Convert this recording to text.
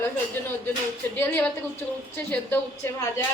ওর জন্য উচ্ছে ডেলি এবার থেকে উচ্ছে উচ্ছে সেদ্ধ, উচ্ছে ভাজা।